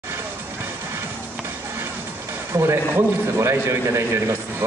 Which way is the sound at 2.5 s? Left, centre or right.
Right.